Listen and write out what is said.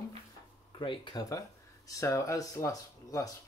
Great cover. So as last